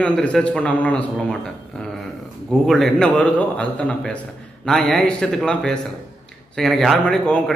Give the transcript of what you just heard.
வந்து ரிசர்ச் பண்ணாமலாம் நான் சொல்ல மாட்டேன். கூகுளில் என்ன வருதோ அதை தான் நான் பேசுகிறேன். நான் என் இஷ்டத்துக்கெலாம் பேசலை. ஸோ எனக்கு யார் மேலேயும் கோவம்.